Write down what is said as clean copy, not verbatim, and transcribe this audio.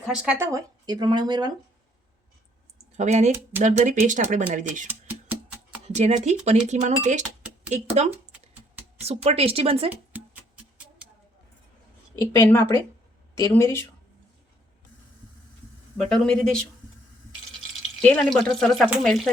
તીખાશ ખાતા હોય એ પ્રમાણે ઉમેરવાનું. હવે આને એક દરદરી પેસ્ટ આપણે બનાવી દઈશું, જેનાથી પનીર ખીમાનો ટેસ્ટ એકદમ સુપર ટેસ્ટી બનશે. એક પેનમાં આપણે તેલ ઉમેરીશું, બટર ઉમેરી દઈશું. તેલ અને બટર સરસ આપણું મેલ્ટ.